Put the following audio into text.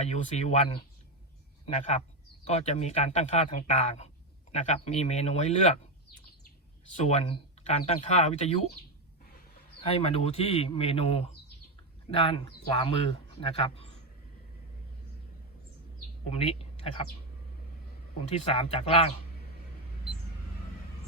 UC1 นะครับ ก็จะมีการตั้งค่าต่างๆนะครับ มีเมนูให้เลือก ส่วนการตั้งค่าวิทยุ ให้มาดูที่เมนูด้านขวามือนะครับ ปุ่มนี้นะครับ ปุ่มที่ 3 จากล่าง